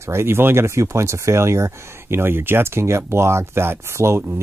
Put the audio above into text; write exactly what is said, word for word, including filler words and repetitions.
Right? You've only got a few points of failure. You know, your jets can get blocked, that float.